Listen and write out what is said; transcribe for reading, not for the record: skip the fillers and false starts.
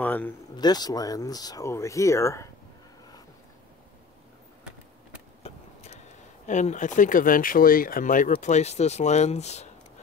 On this lens over here. And I think eventually I might replace this lens.